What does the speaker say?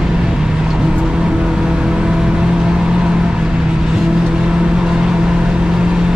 (no speech)